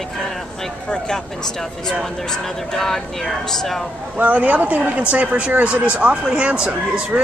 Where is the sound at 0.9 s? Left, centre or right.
Centre.